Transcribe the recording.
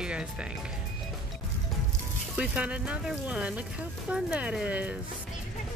You guys think? We found another one. Look how fun that is.